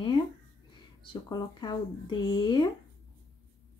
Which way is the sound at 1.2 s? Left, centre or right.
Centre.